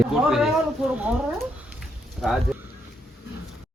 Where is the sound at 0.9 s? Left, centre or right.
Centre.